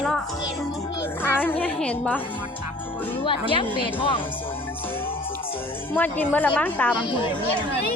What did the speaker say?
เนาะ เอาเนี่ยเห็นบ่ รู้ว่าเสียงเป็ดห้อง มอดกินเมื่อละมั่งตับ เกม